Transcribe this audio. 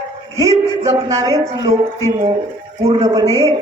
हित जपणारेच लोक ते पूर्णपणे.